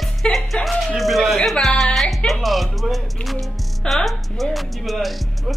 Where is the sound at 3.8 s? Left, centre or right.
Centre.